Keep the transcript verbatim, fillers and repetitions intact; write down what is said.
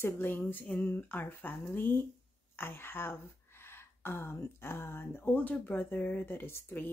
Siblings in our family, I have um, an older brother that is three.